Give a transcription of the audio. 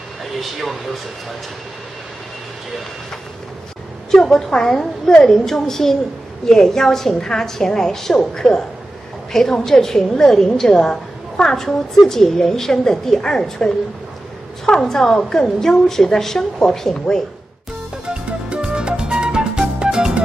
也希望有所传承，就是这样。救国团乐龄中心也邀请他前来授课，陪同这群乐龄者跨出自己人生的第二春，创造更优质的生活品味。